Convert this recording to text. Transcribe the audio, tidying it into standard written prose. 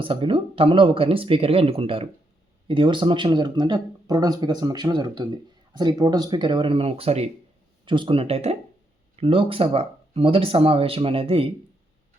సభ్యులు తమలో ఒకరిని స్పీకర్గా ఎన్నుకుంటారు. ఇది ఎవరి సమక్షంలో జరుగుతుందంటే pro tem speaker సమక్షంలో జరుగుతుంది. అసలు ఈ pro tem speaker ఎవరని మనం ఒకసారి చూసుకున్నట్టయితే, లోక్సభ మొదటి సమావేశం అనేది